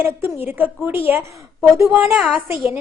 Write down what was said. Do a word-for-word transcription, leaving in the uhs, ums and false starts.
இருக்கக்கூடிய பொதுவான ஆசை என்ன?